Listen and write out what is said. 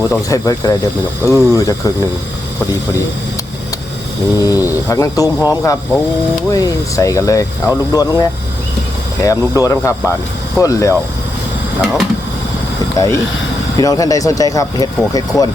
บ่ต้องใส่เบิดก็ได้เด้อแม่นกเออจะครึ่งหนึ่งพอดีพอดี นี่ผักนางตูมหอมครับ โอ้ยใส่กันเลย เอาลูกโดดลงเนี่ย แถมลูกโดดนะครับบานพ้นแล้ว เอา เป็นได พี่น้องท่านใดสนใจครับเห็ดโผกเห็ดโคน